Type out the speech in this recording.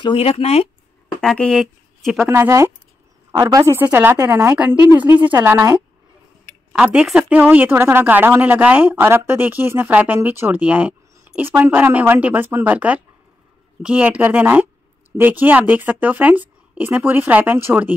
Slow ही रखना है ताकि ये चिपक ना जाए और बस इसे चलाते रहना है, कंटिन्यूसली इसे चलाना है। आप देख सकते हो ये थोड़ा थोड़ा गाढ़ा होने लगा है और अब तो देखिए इसने फ्राई पैन भी छोड़ दिया है। इस पॉइंट पर हमें 1 टेबलस्पून भरकर घी ऐड कर देना है। देखिए आप देख सकते हो फ्रेंड्स, इसने पूरी फ्राई पैन छोड़ दी।